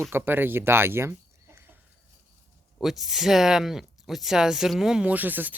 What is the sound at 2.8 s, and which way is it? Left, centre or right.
Speech, centre.